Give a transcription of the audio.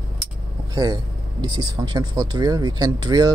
Okay, this is function for drill. We can drill